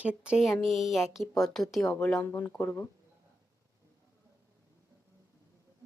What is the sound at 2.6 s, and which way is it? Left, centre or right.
Speech, left.